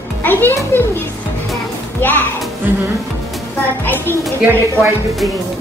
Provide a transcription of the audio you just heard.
I didn't use hands yet. But I think if You're required to bring.